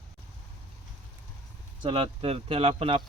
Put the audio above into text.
चला तर त्याला पण आपण.